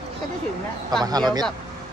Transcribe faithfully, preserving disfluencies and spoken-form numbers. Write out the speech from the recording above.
ก็จะถึงแล้ว ประมาณห้าร้อยเมตร ฝั่งเดียวกับ